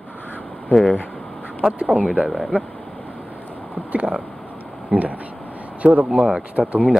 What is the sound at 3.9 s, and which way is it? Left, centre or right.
Speech, right.